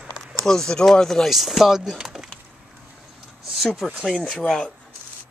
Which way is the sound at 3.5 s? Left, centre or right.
Centre.